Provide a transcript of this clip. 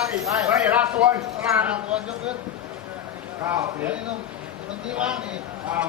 ไปลากตัวลาก ตัวยกขึ้น เก้าเสีย นี่นุ่มคนที่ว่างนี่ เก้า